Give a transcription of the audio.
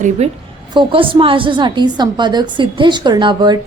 Repeat. Focus महाराष्ट्रासाठी संपादक सिद्धेश कर्णावट.